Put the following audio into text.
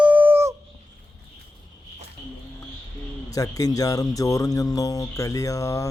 ചക്കിൻ ചാറും ചോറും ചെന്നോ കലിയാ.